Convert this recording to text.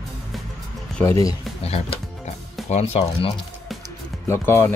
สวยดีนะครับ ค้อนสองเนาะ แล้วก็